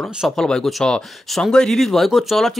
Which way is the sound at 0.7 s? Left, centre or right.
Centre.